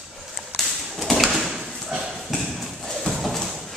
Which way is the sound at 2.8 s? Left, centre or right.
Centre.